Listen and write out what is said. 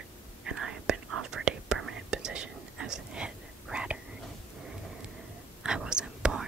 And I have been offered a permanent position as head ratter. I wasn't born.